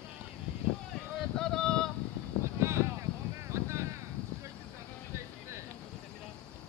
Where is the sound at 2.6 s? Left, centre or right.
Right.